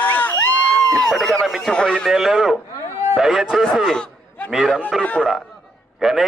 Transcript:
ఇప్పటికైనా మించిపోయింది ఏం లేదు. దయచేసి మీరందరూ కూడా.